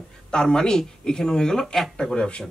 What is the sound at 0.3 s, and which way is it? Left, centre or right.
Speech, centre.